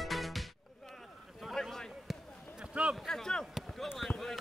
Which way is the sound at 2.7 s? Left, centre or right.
Right.